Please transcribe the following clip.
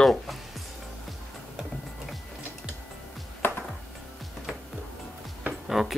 Go. Okay.